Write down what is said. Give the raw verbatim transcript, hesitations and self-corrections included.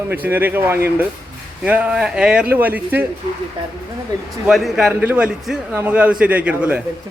Machinery ഒക്കെ വാങ്ങിയിട്ടുണ്ട്. ഇങ്ങനെ എയറിൽ വലിച്ച് വലി കറണ്ടിൽ വലിച്ച് നമുക്ക് അത് ശരിയാക്കി എടുക്കും അല്ലേ?